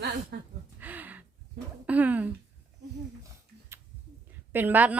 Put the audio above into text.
เป็นบัตร